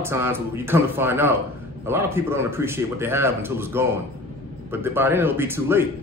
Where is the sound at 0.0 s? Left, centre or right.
Centre.